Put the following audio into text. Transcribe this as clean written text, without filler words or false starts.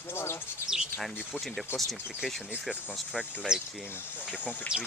And you put in the cost implication if you are to construct like in the concrete bridge.